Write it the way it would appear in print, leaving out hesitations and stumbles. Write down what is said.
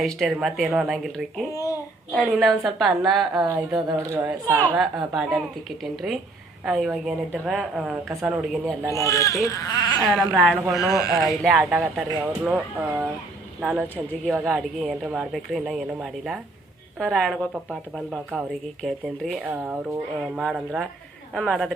ಇಷ್ಟೇ ರೀ, ಮತ್ತೇನೋ ಅನ್ನಂಗಿಲ್ಲ ರೀ ಈಕಿ. ಇನ್ನು ಒಂದು ಸ್ವಲ್ಪ ಅನ್ನ ಇದು ಅದ ನೋಡ್ರಿ, ಸಾರ, ಬಾಂಡ್ಯಾನು ತಿಕ್ಕಿಟ್ಟೀನಿ ರೀ. ಇವಾಗ ಏನಿದ್ರ ಕಸನ ಹುಡುಗಿನಿ ಎಲ್ಲನೂ ಆಗೈತಿ. ನಮ್ಮ ರಾಯಣ್ಗಳು ಇಲ್ಲೇ ಆಟಾಗತ್ತಾರ ರೀ ಅವ್ರನ್ನೂ. ನಾನು ಸಂಜಿಗೆ ಇವಾಗ ಅಡುಗೆ ಏನ್ರ ಮಾಡ್ಬೇಕ್ರಿ, ಇನ್ನೂ ಏನೂ ಮಾಡಿಲ್ಲ. ರಾಯಣ್ಗಳು ಪಪ್ಪ ಅಂತ ಬಂದು ಬಳಕ ಅವ್ರಿಗೆ ಕೇಳ್ತೀನಿ ರೀ. ಅವರು ಮಾಡಂದ್ರ ಮಾಡೋದ್ರಿ.